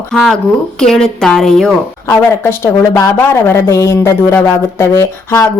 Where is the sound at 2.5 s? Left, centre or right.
Left.